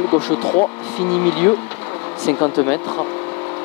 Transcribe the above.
Gauche 3, fini milieu, 50 mètres.